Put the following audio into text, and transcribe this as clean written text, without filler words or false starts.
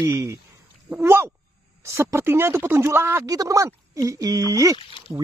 Wow, sepertinya itu petunjuk lagi teman-teman. Ih.